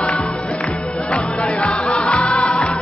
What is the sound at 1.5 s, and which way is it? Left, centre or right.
Music, centre.